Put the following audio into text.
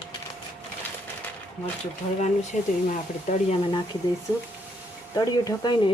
મરચું ભરવાનું છે તો એમાં આપણે તળિયામાં નાખી દઈશું. તળિયું ઢકાઈને.